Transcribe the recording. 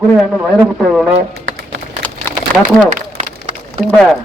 அண்ணன் வைரமுத்து அவர்களே, மற்றும் இந்த